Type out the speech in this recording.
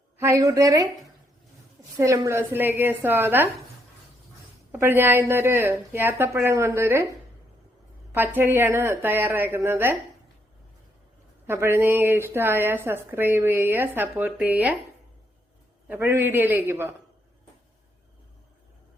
Hi കൂട്ടുകാരെ, സെലം ബ്ലോസിലേക്ക് സ്വാഗതം. അപ്പോൾ ഞാൻ ഇന്നൊരു ഏത്തപ്പഴം കൊണ്ടൊരു പച്ചടിയാണ് തയ്യാറാക്കുന്നത്. അപ്പോൾ നിങ്ങൾക്ക് ഇഷ്ടമായ സബ്സ്ക്രൈബ് ചെയ്യുക, സപ്പോർട്ട് ചെയ്യുക. അപ്പോൾ വീഡിയോയിലേക്ക് പോകാം.